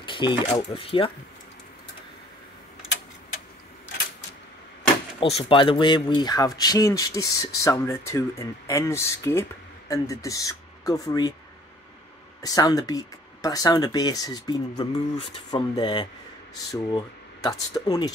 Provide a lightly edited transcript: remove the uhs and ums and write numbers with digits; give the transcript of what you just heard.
Key out of here. Also, by the way, we have changed this sounder to an Enscape, and the Discovery sounder base has been removed from there, so that's the only